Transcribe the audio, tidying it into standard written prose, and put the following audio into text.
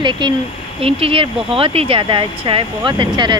लेकिन इंटीरियर बहुत ही ज़्यादा अच्छा है, बहुत अच्छा।